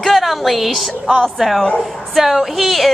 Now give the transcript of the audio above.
Good on leash also. So he